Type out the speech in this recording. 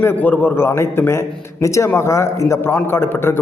கோருபவர்கள் அனைத்துமே நிச்சயமாக இந்த பிரான் கார்டு பெற்றிருக்க.